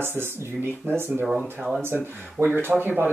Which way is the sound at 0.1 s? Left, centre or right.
Right.